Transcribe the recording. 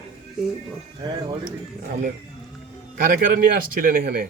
আপনার কারে কারে নিয়ে আসছিলেন এখানে?